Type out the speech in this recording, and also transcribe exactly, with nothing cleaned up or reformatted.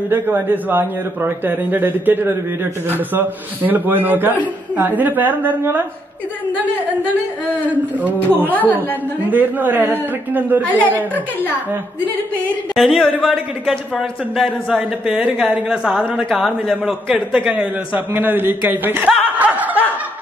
Video ഒക്കെ വേണ്ടി വാങ്ങിയ ഒരു പ്രോഡക്റ്റ് ആയിരുന്നു. ഇതിന്റെ ഡെഡിക്കേറ്റഡ് ഒരു വീഡിയോ ഇട്ടിട്ടുണ്ട്. സോ നിങ്ങൾ പോയി നോക്കാം. ആ, ഇതിന്റെ പേരെന്തായിരുന്നു നിങ്ങള്? ഇത് എന്താണ് എന്താണ് പോളാറല്ല, എന്താണ്? എന്തായിരുന്നു ഒരു ഇലക്ട്രിക്കിന്റെ എന്തോ ഒരു പേരായിരുന്നു. അല്ല, ഇലക്ട്രിക് അല്ല, ഇതിനൊരു പേരുണ്ട്. ഇനി ഒരുപാട് കിടക്കാച്ച പ്രോഡക്ട്സ് ഉണ്ടായിരുന്നു. സോ അതിന്റെ പേരും കാര്യങ്ങളും സാധനങ്ങൾ കാണുന്നില്ല, നമ്മളൊക്കെ എടുത്തേക്കാൻ കഴിയില്ല. സോ അങ്ങനെ അത് ലീക്ക് ആയി പോയി.